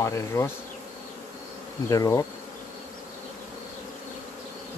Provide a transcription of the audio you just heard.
Are jos deloc.